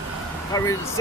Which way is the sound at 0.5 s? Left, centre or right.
Centre.